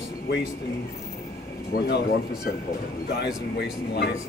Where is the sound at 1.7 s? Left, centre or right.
Left.